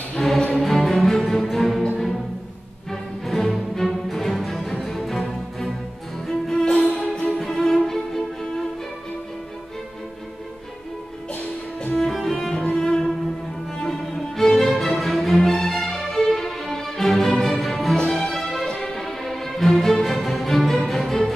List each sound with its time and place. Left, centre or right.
0.1 s music: centre
3.3 s music: centre
4.3 s music: centre
6.2 s music: centre
6.6 s music: left
7.2 s music: centre
12.0 s cello: centre
13.8 s music: centre